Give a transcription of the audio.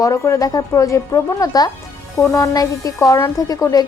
বড় করে দেখার যে প্রবণতা, কোনো অন্যায়কে একটি কর্নার থেকে কোনো।